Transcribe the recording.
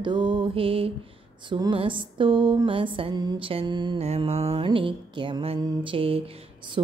दोहे सुमस्तोमसञ्छन्नमाणिक्यमञ्चे।